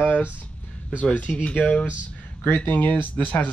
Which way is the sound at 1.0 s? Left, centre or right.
Left.